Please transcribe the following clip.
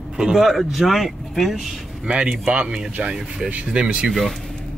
You bought a giant fish? Maddie bought me a giant fish. His name is Hugo.